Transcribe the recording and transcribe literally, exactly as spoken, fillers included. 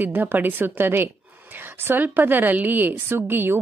ಸಿದ್ಧಪಡಿಸುತ್ತದೆ. ಸ್ವಲ್ಪದರಲ್ಲಿಯೇ ಸುಗ್ಗಿಯು.